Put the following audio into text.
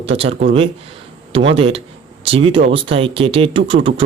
অত্যাচার করবে, তোমাদের জীবিত অবস্থায় কেটে টুকরো টুকরো।